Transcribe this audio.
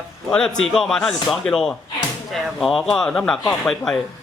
114ก็ประมาณ52กิโล ใช่ครับ อ๋อ ก็น้ำหนักก็ไป